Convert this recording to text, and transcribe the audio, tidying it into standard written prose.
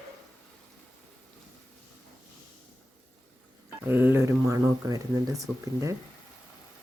നല്ലൊരു മണമൊക്കെ വരുന്നുണ്ട് സൂപ്പിന്റെ.